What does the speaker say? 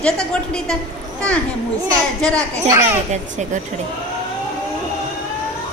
જતા ગોઠડી તા કાં હે મુઈ જરા કે. જરાક જ છે ગોઠડી.